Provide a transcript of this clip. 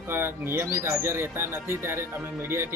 નિયમિત હાજર રહેતા નથી, ત્યારે અમે મીડિયા.